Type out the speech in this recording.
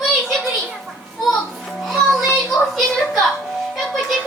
Зігрів маленького сірника. Як потік.